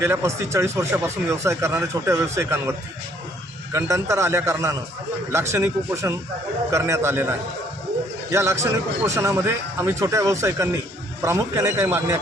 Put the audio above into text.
गेल्या 35-40 वर्षापासून व्यवसाय करणाऱ्या छोट्या व्यावसायिकांवरती गंडांतर आल्या कारणानं लाक्षणिक उपोषण करण्यात आलेलं आहे. या लाक्षणिक उपोषणामध्ये आम्ही छोट्या व्यावसायिकांनी प्रामुख्याने काही मागण्या.